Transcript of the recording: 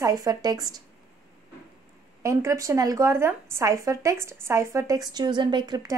Ciphertext. Encryption algorithm, ciphertext, ciphertext chosen by